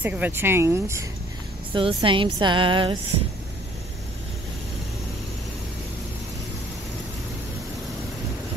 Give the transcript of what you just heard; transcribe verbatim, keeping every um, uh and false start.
Sick of a change. Still the same size.